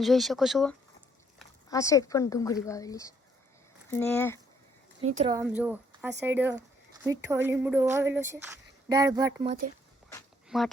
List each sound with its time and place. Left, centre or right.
0.0 s speech: centre
5.0 s speech: right
5.3 s speech: centre
10.5 s speech: centre